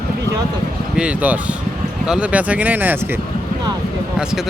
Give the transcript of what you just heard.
20 10। তাহলে তো বেচা কিনাই নাই আজকে। আজকে তো।